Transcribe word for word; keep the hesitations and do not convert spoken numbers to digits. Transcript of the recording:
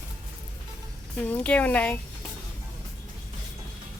ఇంకేమున్నాయి?